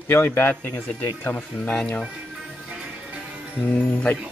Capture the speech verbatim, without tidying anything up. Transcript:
The only bad thing is it didn't come with a manual. Mm, like.